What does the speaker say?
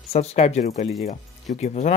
Subscribe जरूर कर लीजिएगा, क्योंकि।